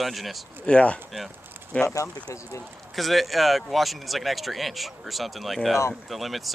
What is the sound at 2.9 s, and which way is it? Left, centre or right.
Speech, centre.